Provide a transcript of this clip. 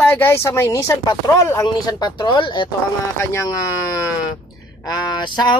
Tayo guys sa may Nissan Patrol. Ang Nissan Patrol, ito ang kanyang sound.